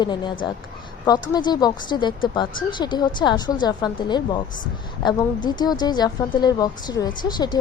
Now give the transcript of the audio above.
জেনে নেওয়া যাক। প্রথমে যে বক্সটি দেখতে পাচ্ছেন সেটি হচ্ছে আসল জাফরান তেলের বক্স এবং দ্বিতীয় যে জাফরান তেলের বক্সটি রয়েছে সেটি